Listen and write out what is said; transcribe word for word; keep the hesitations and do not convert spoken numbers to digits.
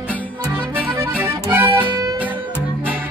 (no speech)